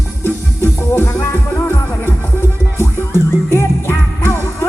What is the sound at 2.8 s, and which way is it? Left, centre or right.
Music, left.